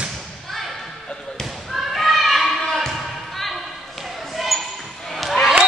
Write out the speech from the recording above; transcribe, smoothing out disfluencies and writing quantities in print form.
At the right time.